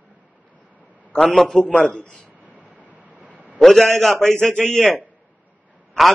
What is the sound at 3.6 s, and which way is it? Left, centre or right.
Speech, centre.